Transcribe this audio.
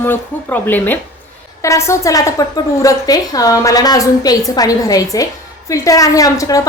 खूप प्रॉब्लेम आहे. तर असं चला, आता पटपट उरकते. मला ना अजून प्यायचं पाणी भरायचं आहे. फिल्टर आहे आमच्याकडं.